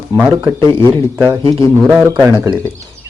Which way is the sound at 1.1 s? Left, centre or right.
Right.